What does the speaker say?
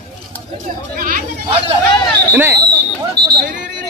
என்ன?